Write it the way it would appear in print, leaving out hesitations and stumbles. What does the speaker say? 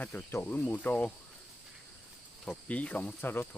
Caum caum wb mus rau thaum pib kom mus txog rau thaum.